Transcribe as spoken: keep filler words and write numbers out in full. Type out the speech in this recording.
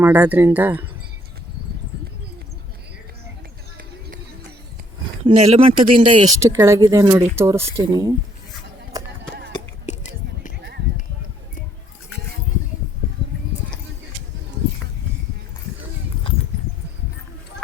ಮಾಡೋದ್ರಿಂದ. ನೆಲಮಟ್ಟದಿಂದ ಎಷ್ಟು ಕೆಳಗಿದೆ ನೋಡಿ, ತೋರಿಸ್ತೀನಿ.